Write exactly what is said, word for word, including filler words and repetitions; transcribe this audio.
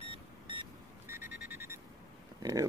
It